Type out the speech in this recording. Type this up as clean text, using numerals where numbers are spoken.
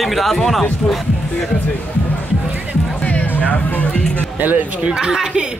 Mit eget fornavn. Det kan jeg godt se. Eller, skal vi ikke?